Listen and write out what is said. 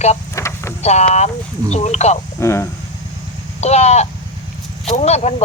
กับ 309 เออ แต่ว่าถุงเงินเพิ่น